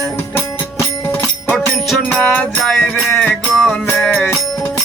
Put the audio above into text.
কঠিন সোনা যায় রে গলে।